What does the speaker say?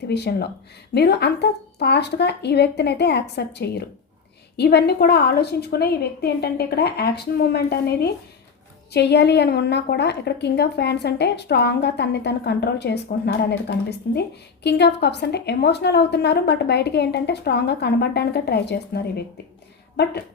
విషయంలో మీరు అంత ఫాస్ట్గా ఈ వ్యక్తిని అయితే యాక్సెప్ట్ చేయరు. ఇవన్నీ కూడా ఆలోచించుకునే ఈ వ్యక్తి ఏంటంటే ఇక్కడ యాక్షన్ మూమెంట్ అనేది చెయ్యాలి అని ఉన్నా కూడా ఇక్కడ king of wands అంటే స్ట్రాంగ్గా తన్ని తను కంట్రోల్ చేసుకుంటున్నారు అనేది కనిపిస్తుంది. King of cups అంటే ఎమోషనల్ అవుతున్నారు, బట్ బయటకి ఏంటంటే స్ట్రాంగ్గా కనబడడానికి ట్రై చేస్తున్నారు ఈ వ్యక్తి. బట్.